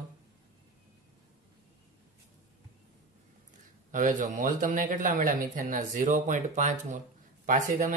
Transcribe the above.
હવે જો મોલ તમને કેટલા મળ્યા મિથેનના? 0.5 મોલ. પાછી તમે